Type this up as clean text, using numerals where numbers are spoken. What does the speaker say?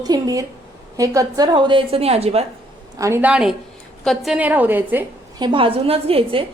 कोथिंबीर हे कच्चं राहू द्यायचं नाही अजिबात, आणि दाणे कच्चे नाही राहू द्यायचे, हे भाजूनच घ्यायचे.